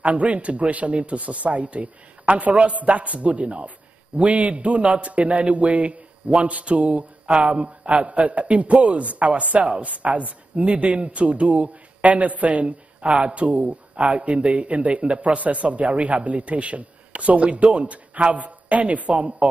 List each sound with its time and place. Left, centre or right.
0.0 s a man's voice: right